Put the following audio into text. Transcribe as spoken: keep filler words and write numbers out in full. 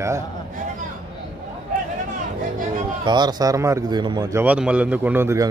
காரசாரமாக இருக்குது. நம்ம ஜவாத் மல்லேருந்து கொண்டு வந்திருக்காங்க.